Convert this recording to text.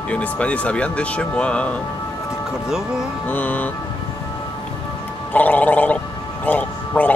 Et en Espagne, ça vient de chez moi. De Córdoba?